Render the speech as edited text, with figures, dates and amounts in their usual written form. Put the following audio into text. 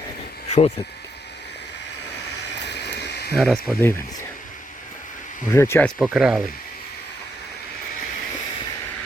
Що це тут? Зараз подивимося. Вже часть покрали.